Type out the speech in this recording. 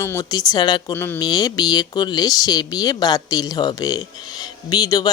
অনুমতি ছাড়া কোনো মেয়ে বিয়ে করলে সে বিয়ে বাতিল হবে। বিধবা।